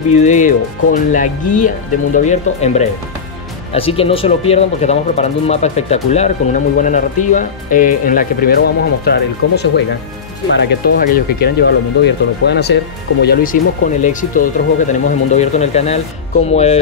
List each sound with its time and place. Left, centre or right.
0.1 s speech: centre